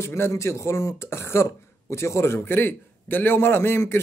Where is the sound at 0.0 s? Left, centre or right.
Left.